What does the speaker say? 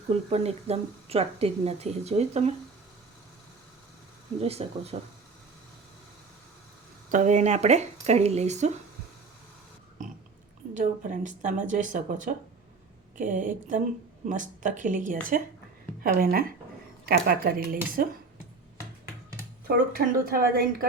બિલકુલ પણ એકદમ ચોટતી જ નથી. જોયું તમે? જોઈ શકો છો. તો હવે એને આપણે કાઢી લઈશું. જો ફ્રેન્ડ્સ, તમે જોઈ શકો છો કે એકદમ મસ્ત ખીલી ગયા છે. હવે એના કાપા કરી લઈશું. થોડુંક ઠંડુ થવા દઈને.